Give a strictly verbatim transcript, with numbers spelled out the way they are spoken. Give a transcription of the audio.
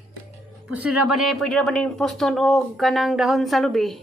Pwede ra ba ni, pwede ra ba ning poston og kanang dahon sa lubi?